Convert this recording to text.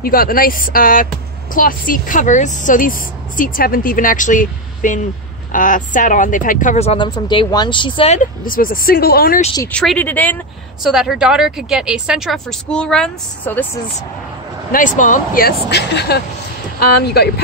You got the nice cloth seat covers. So these seats haven't even actually been sat on. They've had covers on them from day one, she said. This was a single owner. She traded it in so that her daughter could get a Sentra for school runs. So this is nice, mom, yes. You got your